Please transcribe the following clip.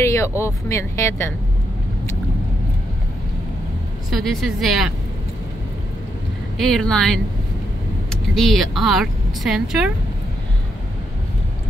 Area of Manhattan. So this is the airline, the art center.